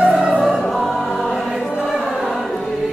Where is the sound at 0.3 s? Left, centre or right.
Centre.